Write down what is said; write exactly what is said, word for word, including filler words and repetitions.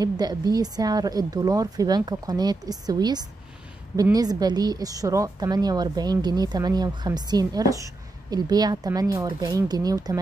نبدأ بسعر الدولار في بنك قناة السويس. بالنسبة للشراء تمانية وأربعين جنيه تمانية وخمسين قرش، البيع تمانية وأربعين جنيه.